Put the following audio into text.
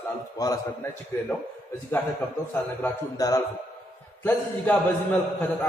ስላሉት በኋላ ስለምናይ ችግር የለውም። እዚህ ጋር ተቀምጠው ሳልነግራችሁ እንዳላልፍ ነው። ስለዚህ እዚህ ጋር በዚህ መልኩ ከተጣ